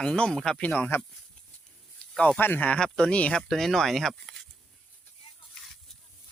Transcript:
งนมครับพี่น้องครับ9,500ครับตัวนี้ครับตัวน้อยๆนี่ครับ